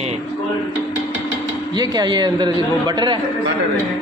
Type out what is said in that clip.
ये क्या, ये अंदर वो बटर है? बटर है।